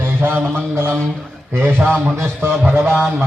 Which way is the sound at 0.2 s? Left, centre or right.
Right.